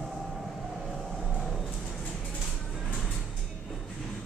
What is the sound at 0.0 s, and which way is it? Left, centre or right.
Train, centre.